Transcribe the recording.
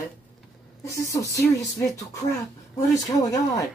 This is some serious mental crap. What is going on?